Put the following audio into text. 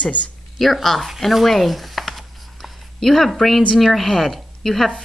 You're off and away. You have brains in your head. You have